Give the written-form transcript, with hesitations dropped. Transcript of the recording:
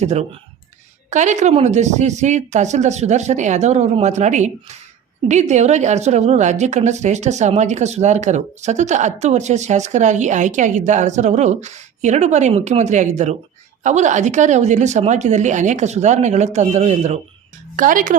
ಕಾರ್ಯಕ್ರಮವನ್ನು ಉದ್ದೇಶಿಸಿ ತಹಸೀಲ್ದಾರ್ ಸುದರ್ಶನ್ ಯಾದವ್ರವರು ಮಾತನಾಡಿ, ಡಿ ದೇವರಾಜ್ ಅರಸುರವರು ರಾಜ್ಯ ಕಂಡ ಶ್ರೇಷ್ಠ ಸಾಮಾಜಿಕ ಸುಧಾರಕರು. ಸತತ 10 ವರ್ಷ ಶಾಸಕರಾಗಿ ಆಯ್ಕೆಯಾಗಿದ್ದ ಅರಸುರವರು ಎರಡು ಬಾರಿ ಮುಖ್ಯಮಂತ್ರಿಯಾಗಿದ್ದರು. ಅವರ ಅಧಿಕಾರ ಅವಧಿಯಲ್ಲಿ ಸಮಾಜದಲ್ಲಿ ಅನೇಕ ಸುಧಾರಣೆಗಳು ತಂದರು ಎಂದರು. ಕಾರ್ಯಕ್ರಮ.